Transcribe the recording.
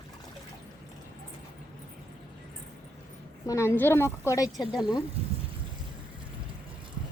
మన అంజూర మొక్క కూడా ఇచ్చేద్దాము.